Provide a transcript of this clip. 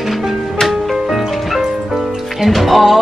And all.